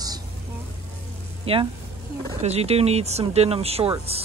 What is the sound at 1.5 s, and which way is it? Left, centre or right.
Speech, centre.